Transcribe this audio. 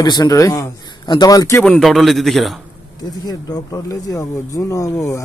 Centre है। अनि तपाईँले के भन्नु डक्टरले त्यतिखेर? त्यतिखेर डक्टरले चाहिँ अब जुन अब।